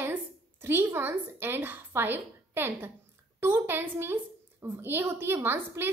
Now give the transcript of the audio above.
Tens, 3 ones and 5 tenth. 2 tens means ये होती है वंस प्लेस।